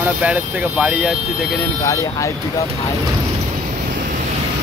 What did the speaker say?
আমরা ব্যারেজ থেকে বাড়ি যাচ্ছি, দেখে নিন গাড়ি high pick up high.